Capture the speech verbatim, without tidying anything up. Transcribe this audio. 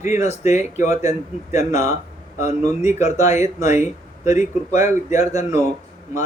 नसते किंवा त्यां त्यांना नोंदणी करता येत नाही. तरी कृपया विद्यार्थ्यांनो.